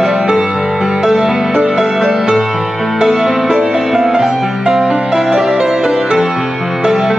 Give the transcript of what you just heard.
(no speech)